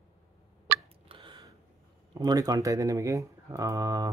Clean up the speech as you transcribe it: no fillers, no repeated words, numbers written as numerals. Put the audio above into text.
ನೋಡಿ, ಕಾಣ್ತಾ ಇದೆ ನಿಮಗೆ.